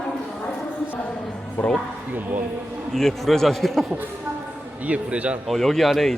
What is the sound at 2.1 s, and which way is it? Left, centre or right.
Speech, right.